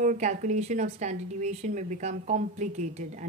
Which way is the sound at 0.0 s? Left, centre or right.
Right.